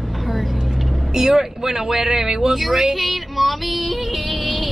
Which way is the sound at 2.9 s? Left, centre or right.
Centre.